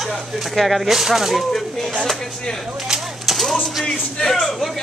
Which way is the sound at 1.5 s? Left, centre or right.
Centre.